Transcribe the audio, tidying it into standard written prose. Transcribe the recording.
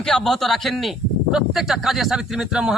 অব্যাহত রাখেননি। প্রত্যেকটা কাজে সাবিত্রী মিত্র।